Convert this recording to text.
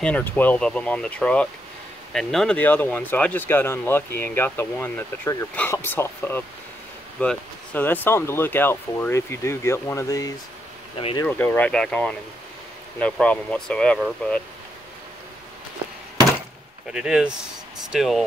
10 or 12 of them on the truck, and none of the other ones, so I just got unlucky and got the one that the trigger pops off of. But so that's something to look out for if you do get one of these. I mean, it'll go right back on and no problem whatsoever, but it is still